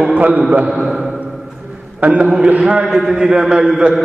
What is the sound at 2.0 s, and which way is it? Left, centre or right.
Speech, right.